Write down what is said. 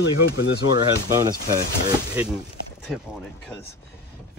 Really hoping this order has bonus pay or hidden tip on it, because